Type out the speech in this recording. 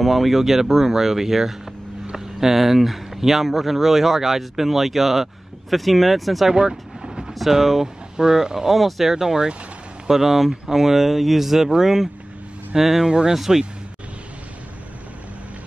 Why don't we go get a broom right over here? And yeah, I'm working really hard, guys. It's been like 15 minutes since I worked. So we're almost there, don't worry. But I'm gonna use the broom and we're gonna sweep.